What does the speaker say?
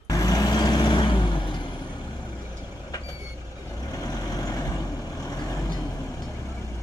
(no speech)